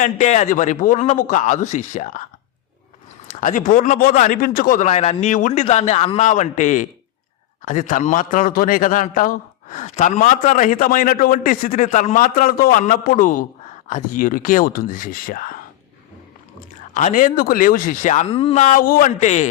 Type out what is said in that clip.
అంటే అది పరిపూర్ణము కాదు శిష్య, అది పూర్ణబోధ అనిపించుకోదు నాయన. నీ ఉండి దాన్ని అన్నావంటే అది తన్మాత్రలతోనే కదా అంటావు. తన్మాత్ర రహితమైనటువంటి స్థితిని తన్మాత్రలతో అన్నప్పుడు అది ఎరుకే అవుతుంది శిష్య. అనేందుకు లేవు శిష్య. అన్నావు అంటే.